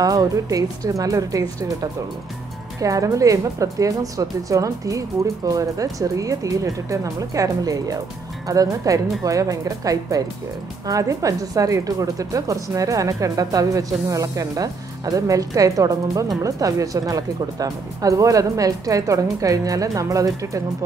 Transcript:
ആ ഒരു ടേസ്റ്റ്, നല്ലൊരു ടേസ്റ്റ് കിട്ടത്തുള്ളൂ. കാരമൽ ചെയ്യുമ്പോൾ പ്രത്യേകം ശ്രദ്ധിച്ചോണം, തീ കൂടി പോകരുത്. ചെറിയ തീയിലിട്ടിട്ടേ നമ്മൾ കാരമൽ ചെയ്യാവൂ. അതങ്ങ് കരിഞ്ഞു പോയാൽ ഭയങ്കര കയ്പായിരിക്കും. ആദ്യം പഞ്ചസാര ഇട്ട് കൊടുത്തിട്ട് കുറച്ച് നേരം അനക്കണ്ട, തവി വെച്ചൊന്നും ഇളക്കണ്ട. അത് മെൽറ്റായി തുടങ്ങുമ്പോൾ നമ്മൾ തവി വെച്ചൊന്ന് ഇളക്കി കൊടുത്താൽ മതി. അതുപോലെ അത് മെൽറ്റായി തുടങ്ങിക്കഴിഞ്ഞാൽ നമ്മളതിട്ടിട്ടെങ്ങും.